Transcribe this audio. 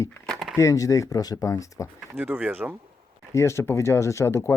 5 dych, proszę Państwa. Nie dowierzam. I jeszcze powiedziała, że trzeba dokładnie.